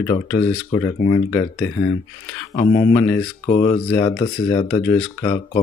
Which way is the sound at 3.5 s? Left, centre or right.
Left.